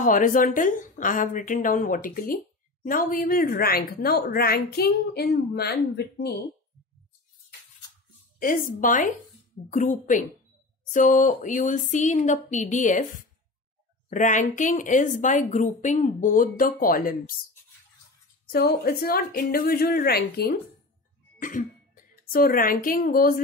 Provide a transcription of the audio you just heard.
Horizontal, I have written down vertically. Now we will rank. Now ranking in Mann-Whitney is by grouping. So you will see in the PDF, ranking is by grouping both the columns. So it's not individual ranking. So ranking goes